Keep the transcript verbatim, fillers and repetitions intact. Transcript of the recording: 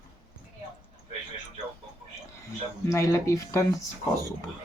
Najlepiej w ten sposób.